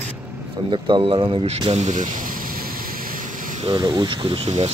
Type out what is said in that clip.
Fındık dallarını güçlendirir. Böyle uç kurusu.